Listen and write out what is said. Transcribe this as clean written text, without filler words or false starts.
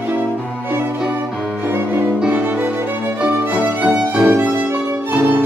(no speech)